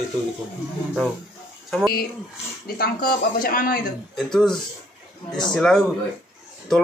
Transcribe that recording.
Itu gitu. Tahu. Sama Ditangkap apa cak mano itu? Itu istilah.